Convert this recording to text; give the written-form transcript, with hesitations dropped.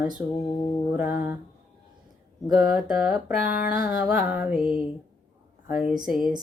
शूरा. गत प्राण व्हावे ऐसे.